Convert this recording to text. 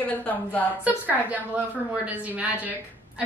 Give it a thumbs up. Subscribe down below for more Disney magic. I